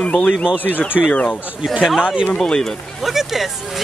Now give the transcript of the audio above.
Believe most of these are 2-year-olds. You cannot even believe it. Look at this.